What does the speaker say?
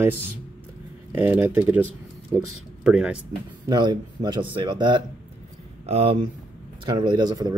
Nice, and I think it just looks pretty nice. Not really much else to say about that. It kind of really does it for the